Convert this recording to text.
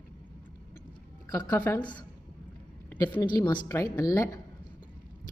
Kakka fans definitely must try. നല്ല.